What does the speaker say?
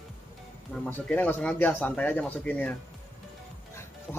Nah, masukinnya nggak usah ngegas, santai aja masukinnya.